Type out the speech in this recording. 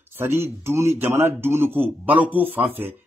C'est à dire dumuni, jamana dumuniko, baloko fan fɛ.